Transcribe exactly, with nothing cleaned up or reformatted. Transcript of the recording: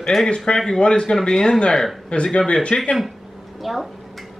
Egg is cracking. What is gonna be in there? Is it gonna be a chicken? No.